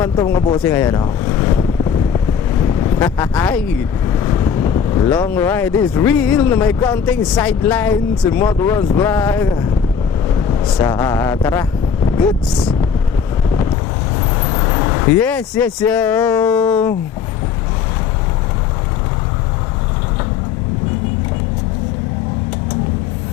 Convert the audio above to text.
Ito mga bossing, ayan oh. Ay! Long ride is real na may konting sideline sa Motorons Vlog. Sa tara, goods. Yes, yo.